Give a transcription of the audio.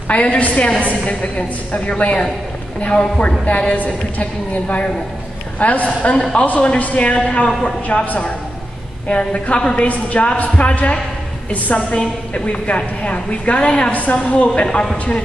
I understand the significance of your land and how important that is in protecting the environment. I also understand how important jobs are. And the Copper Basin Jobs Project is something that we've got to have. We've got to have some hope and opportunity.